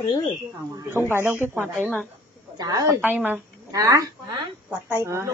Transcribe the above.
Không phải đâu, cái quạt ấy mà. Quạt tay mà. Hả? Quạt tay.